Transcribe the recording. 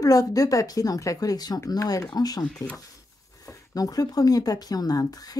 Bloc de papier, donc la collection Noël Enchanté. Donc le premier papier, on a un très